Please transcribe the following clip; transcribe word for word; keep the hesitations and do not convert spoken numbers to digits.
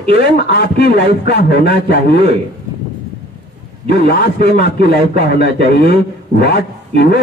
M आपकी life का होना चाहिए, जो लास्ट एम आपकी लाइफ का होना चाहिए, what.